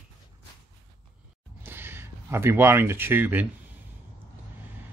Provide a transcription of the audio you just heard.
I've been wiring the tubing.